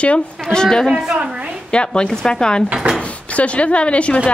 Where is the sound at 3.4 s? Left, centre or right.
Left.